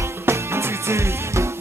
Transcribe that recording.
Titi.